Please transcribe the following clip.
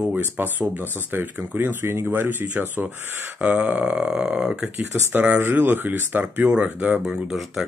И способна составить конкуренцию. Я не говорю сейчас о каких-то старожилах или старперах, да, могу даже так.